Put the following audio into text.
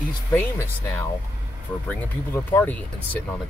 He's famous now for bringing people to the party and sitting on the